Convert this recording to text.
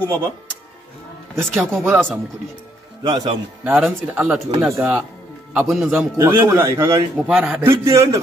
Kuma ba? Gaskiya kuma ba za a samu kuɗi. Za a samu. Na rantsi da Allah, to ina ga abin nan zamu koma kawai Yanzu yadda za a yi, ka gane? mu fara haɗa. Duk da yanda.